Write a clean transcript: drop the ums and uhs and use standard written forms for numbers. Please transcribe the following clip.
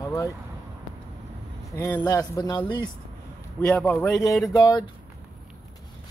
All right. And last but not least, we have our radiator guard.